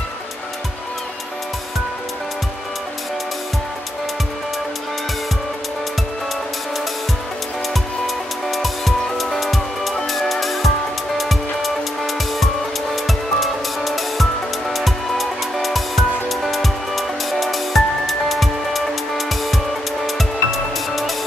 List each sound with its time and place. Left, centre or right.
8.5 s music: centre
12.9 s music: centre